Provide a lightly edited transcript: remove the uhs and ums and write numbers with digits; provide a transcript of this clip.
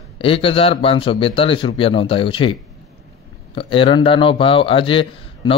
1542 રૂપિયા નોંધાયો છે. એરંડાનો ભાવ આજે 9.